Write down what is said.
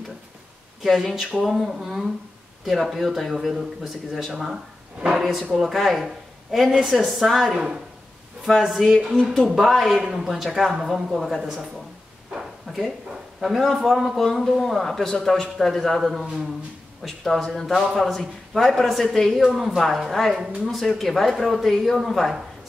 Que a gente, como um terapeuta, Ayurveda, o que você quiser chamar, deveria se colocar é necessário fazer, entubar ele num Panchakarma? Vamos colocar dessa forma, ok? Da mesma forma, quando a pessoa está hospitalizada num hospital ocidental, ela fala assim, vai para a CTI ou não vai? Ai, não sei o que, vai para a UTI ou não vai?